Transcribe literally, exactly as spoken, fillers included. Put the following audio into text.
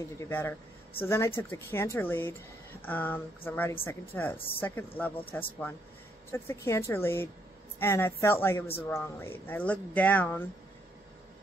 To do better. So then I took the canter lead, because um, I'm riding second test, second level test one. Took the canter lead, and I felt like it was the wrong lead. And I looked down.